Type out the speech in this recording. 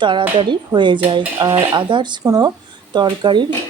তাড়াতাড়ি হয়ে যায়, আর আদার্স কোনো তরকারির।